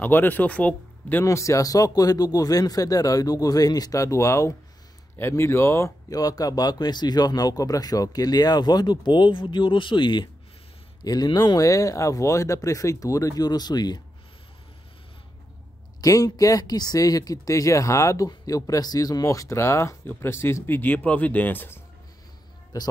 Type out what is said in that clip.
Agora, se eu for denunciar só coisa do governo federal e do governo estadual, é melhor eu acabar com esse jornal Cobra Choque. Ele é a voz do povo de Uruçuí. Ele não é a voz da prefeitura de Uruçuí. Quem quer que seja que esteja errado, eu preciso mostrar, eu preciso pedir providências.